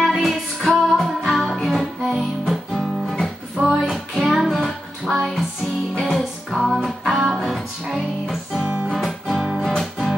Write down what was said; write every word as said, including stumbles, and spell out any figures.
He's calling out your name. Before you can look twice, he is gone without a trace.